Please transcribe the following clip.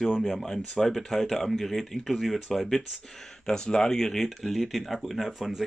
Wir haben einen 2-Bit-Halter am Gerät inklusive 2 Bits. Das Ladegerät lädt den Akku innerhalb von